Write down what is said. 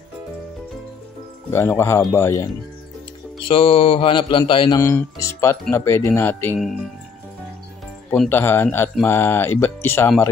Gaano kahaba yan. So, hanap lang tayo ng spot na pwede nating puntahan at isama.